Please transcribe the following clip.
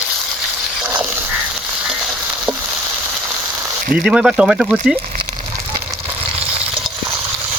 দিয়ে দিব এবার টমেটো কুচি।